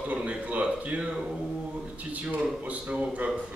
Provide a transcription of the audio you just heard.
Повторной кладки у тетерок после того, как